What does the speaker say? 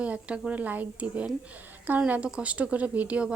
একটা করে লাইক দিবেন, কারণ এত কষ্ট করে ভিডিও।